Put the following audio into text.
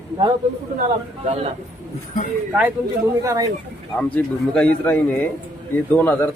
दादा, तुम्ही कुठून आलात? जालना. काय तुमची भूमिका राहील? आमची भूमिका हीच राहील आहे की 2000.